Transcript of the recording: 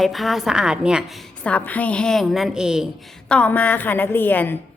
ผ้าสะอาดเนี่ยซับให้แห้งนั่นเอง ต่อมาค่ะนักเรียน